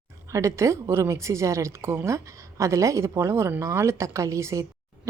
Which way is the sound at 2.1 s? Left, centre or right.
Right.